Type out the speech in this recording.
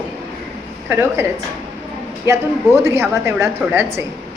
खरोखरच यातून बोध घ्यावा तेवढा थोडाच आहे.